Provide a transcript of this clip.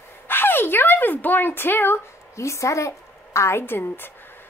Hey, your life is boring too. You said it. I didn't.